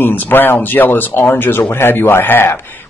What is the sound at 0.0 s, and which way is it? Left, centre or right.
Speech, left.